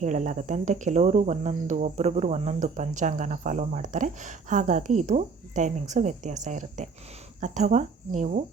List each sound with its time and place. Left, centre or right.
0.0 s speech: right